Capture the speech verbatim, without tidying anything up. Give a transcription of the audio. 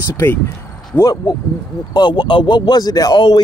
Anticipate? What, what, uh, uh, what was it that always